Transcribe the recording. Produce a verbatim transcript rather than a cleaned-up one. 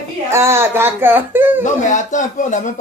Ah, d'accord. Non, mais attends un peu, on n'a même pas.